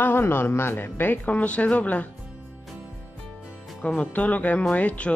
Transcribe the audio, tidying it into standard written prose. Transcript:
Normales. ¿Veis cómo se dobla? Como todo lo que hemos hecho.